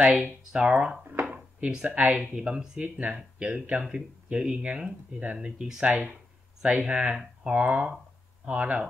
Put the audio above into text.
Say, so, thêm A thì bấm shift nè, chữ trong phím chữ y ngắn thì thành chữ say, say ha, ho, ho đâu.